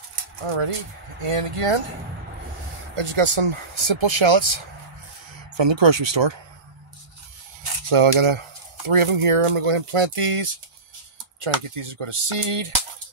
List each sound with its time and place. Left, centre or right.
0.5 s speech: right
3.0 s speech: right
7.9 s speech: right